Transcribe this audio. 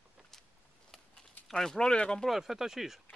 Ah, en Florida compró el feta cheese.